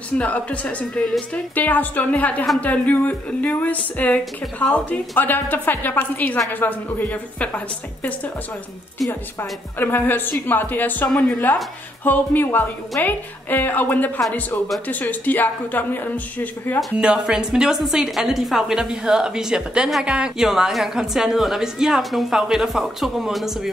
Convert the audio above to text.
Sådan der opdatere sin playlist, ikke? Det, jeg har stående her, det er ham der Lewis Capaldi. Og der fandt jeg bare sådan en sang, og så var jeg sådan, okay, jeg fandt bare hans tre bedste, og så var jeg sådan, de her, de skal bare ind. Og dem har jeg hørt sygt meget. Det er Someone You Love, Hold Me While You Wait, og When the Party's Over. Det seriøst, de er guddommelige, og dem synes jeg, I skal høre. Nå, friends, men det var sådan set alle de favoritter, vi havde at vise jer for den her gang. I må meget gerne kommentere ned under, hvis I har haft nogle favoritter fra oktober måned, så vi